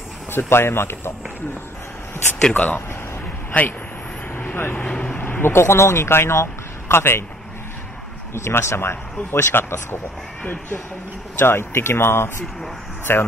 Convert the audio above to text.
スーパー A マーケット。映ってるかな。はい。はい。僕ここの2階のカフェ行きました、前。美味しかったっす、ここ。じゃあ行ってきます。さよ。